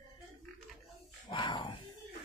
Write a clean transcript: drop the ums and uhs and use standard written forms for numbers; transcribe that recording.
Wow.